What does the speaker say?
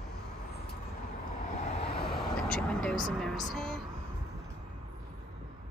Electric windows and mirrors here.